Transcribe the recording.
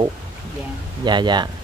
Dạ. Dạ dạ.